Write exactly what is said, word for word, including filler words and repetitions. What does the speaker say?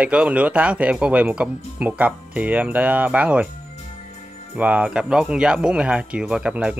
Cỡ một nửa tháng thì em có về một cặp một cặp thì em đã bán rồi. Và cặp đó cũng giá bốn mươi hai triệu và cặp này.